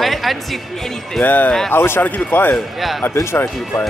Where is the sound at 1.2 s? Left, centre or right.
Left.